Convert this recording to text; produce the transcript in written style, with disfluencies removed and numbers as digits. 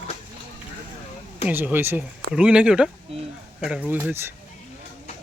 এই যে হয়েছে রুই নাকি ওটা? একটা রুই হয়েছে।